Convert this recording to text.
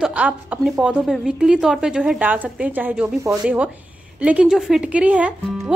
तो आप अपने पौधों पे वीकली तौर पे जो है डाल सकते हैं, चाहे जो भी पौधे हो। लेकिन जो फिटकरी है वो